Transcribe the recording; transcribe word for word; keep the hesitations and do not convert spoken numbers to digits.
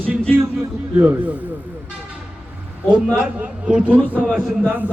Yılını kutluyoruz. Onlar Kurtuluş Savaşı'ndan.